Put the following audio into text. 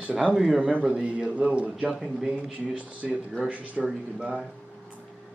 Said, how many of you remember the little jumping beans you used to see at the grocery store you could buy?